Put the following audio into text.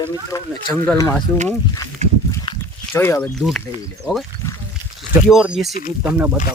મિત્રો, ને જંગલમાં છું હું. જોઈએ હવે દૂધ લઈ લે. ઓકે, પ્યોર દેશી દૂધ તમને બતાવું.